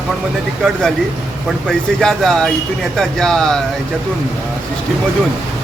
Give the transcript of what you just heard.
अकाउंटमधनं ती कट झाली, पण पैसे ज्या इथून येतात, ज्या ह्याच्यातून सिस्टीममधून.